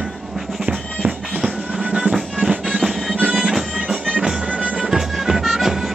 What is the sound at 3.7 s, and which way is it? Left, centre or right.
Music, centre.